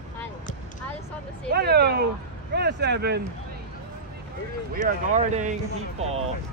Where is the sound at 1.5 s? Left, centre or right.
Right.